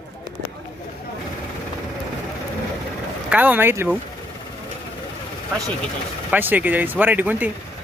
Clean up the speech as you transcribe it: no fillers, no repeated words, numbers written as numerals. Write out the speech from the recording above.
काय भाव मागितले भाऊ? 541. 541. व्हरायटी कोणती?